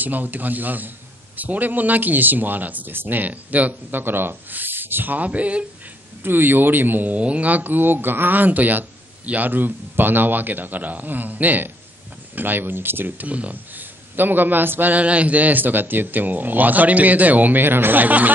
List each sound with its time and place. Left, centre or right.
0.0 s a man's voice: right
6.2 s a man's voice: right
13.3 s a man's voice: right